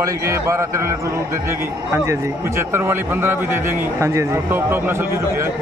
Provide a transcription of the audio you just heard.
वाली के 12-13 लीटर दूध दे देगी। हाँ जी, हाँ जी। 75 वाली 15 भी दे देंगी। हाँ जी, हाँ जी। और टॉप टॉप नस्ल की झोटियाँ।